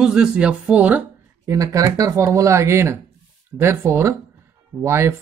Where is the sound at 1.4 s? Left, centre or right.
Right.